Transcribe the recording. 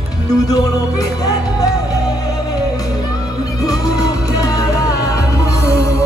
Nous donne l'envie d'aimer. Pour quel amour.